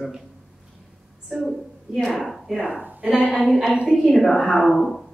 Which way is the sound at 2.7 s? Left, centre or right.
Right.